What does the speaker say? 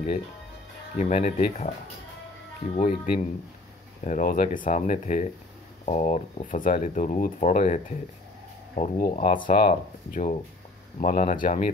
कि मैंने देखा कि वो एक दिन रोज़ा के सामने थे और वो फ़ज़ाइल दरूद पढ़ रहे थे और वो आसार जो मौलाना जामी।